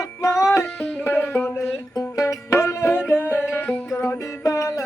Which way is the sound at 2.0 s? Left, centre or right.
Left.